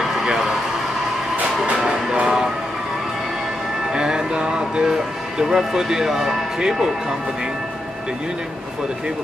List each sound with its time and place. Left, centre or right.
0.0 s a sound: centre
1.6 s music: centre
3.9 s music: centre
5.4 s speech: centre